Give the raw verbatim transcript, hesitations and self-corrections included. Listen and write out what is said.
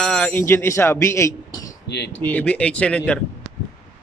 Uh, engine is a V eight. V eight. V eight cylinder.